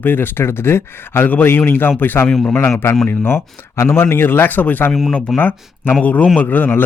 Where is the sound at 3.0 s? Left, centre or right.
Left.